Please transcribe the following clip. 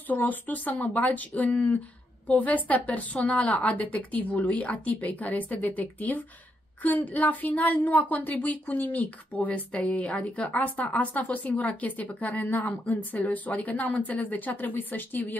Rostul să mă bagi în povestea personală a detectivului, a tipei care este detectiv, când la final nu a contribuit cu nimic povestea ei. Adică asta a fost singura chestie pe care n-am înțeles-o, adică n-am înțeles de ce a trebuit să știu.